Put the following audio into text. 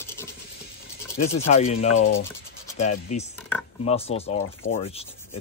This is how you know that these mussels are foraged.